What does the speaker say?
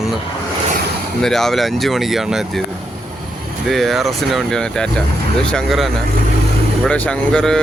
ഇന്ന് രാവിലെ 5 മണിക്കാണ് എത്തിയത്. ഇത് ARSന്റെ വണ്ടിയാണ്, ടാറ്റ. ഇത് ശങ്കർ തന്നെ. ഇവിടെ ശങ്കർ.